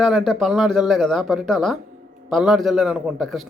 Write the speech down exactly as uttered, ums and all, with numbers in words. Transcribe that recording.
అంటే పల్నాడు జిల్లా కదా పరిటాల, పల్నాడు జిల్లా అనుకుంటా. కృష్ణ.